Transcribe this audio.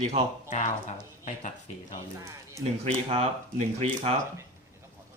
เข้า 9ครับ ไม่ตัดฟรีเราเลย หนึ่งครีครับหนึ่งครีครับ